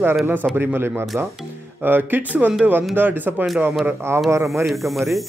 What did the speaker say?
வேறு எல்லாம் சபரிமலை மாதிரி தான். கிட்ஸ் வந்து வந்தால் டிசப்பாயிண்ட் ஆவார மாதிரி இருக்க மாதிரி.